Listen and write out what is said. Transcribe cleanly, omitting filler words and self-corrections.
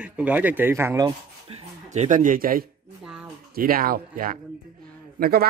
Con gửi cho chị phần luôn. Chị tên gì chị? Đào. Chị Đào, dạ. Này có.